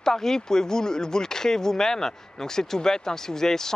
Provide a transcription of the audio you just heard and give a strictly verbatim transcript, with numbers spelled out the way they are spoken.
Pari, pouvez-vous vous le créer vous-même? Donc c'est tout bête, hein, si vous avez cent